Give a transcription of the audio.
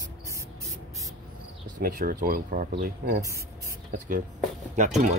Just to make sure it's oiled properly. Yeah, that's good. Not too much.